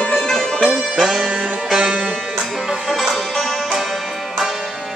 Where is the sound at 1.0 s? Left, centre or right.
Centre.